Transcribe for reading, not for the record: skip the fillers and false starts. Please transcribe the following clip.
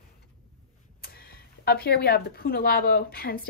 Up here we have the Punalabo Penn State.